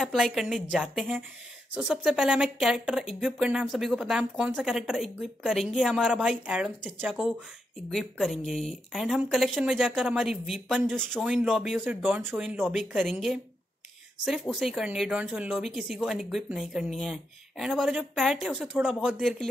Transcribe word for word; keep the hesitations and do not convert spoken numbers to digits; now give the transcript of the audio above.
Apply करने जाते हैं। सो, सबसे पहले हमें कैरेक्टर इक्विप करना है। हम सभी को पता है हम कौन सा कैरेक्टर इक्विप करेंगे, हमारा भाई एडम चच्चा को इक्विप करेंगे। एंड हम कलेक्शन में जाकर हमारी वीपन जो show in lobby है उसे don't show in lobby करेंगे, सिर्फ उसे ही करनी है, don't show in lobby, किसी को अनइक्विप नहीं करनी है। एंड हमारा जो पैट है उसे थोड़ा बहुत देर के लिए।